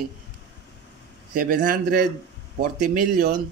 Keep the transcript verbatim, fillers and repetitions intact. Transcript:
seven hundred forty million.